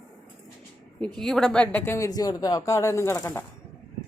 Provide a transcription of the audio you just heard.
എനിക്ക് ഇവിടെ ബെഡൊക്കെ വിരിച്ച് കൊടുത്താ ഒക്കെ അവിടെ ഒന്നും കിടക്കണ്ട.